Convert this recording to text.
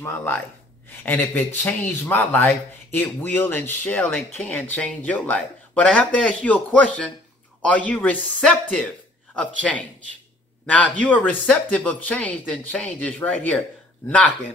My life. And if it changed my life, it will and shall and can change your life. But I have to ask you a question. Are you receptive of change? Now, if you are receptive of change, then change is right here knocking.